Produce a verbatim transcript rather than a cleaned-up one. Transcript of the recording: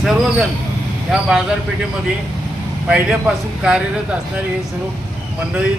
सर्वजण या बाजारपेठेमध्ये पहिल्यापासून कार्यरत असणारे हे सर्व मंडळी.